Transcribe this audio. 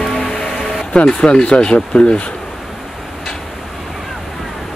Dann pflanzt er billig.